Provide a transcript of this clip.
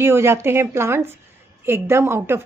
हो जाते हैं प्लांट्स, एकदम आउट ऑफ।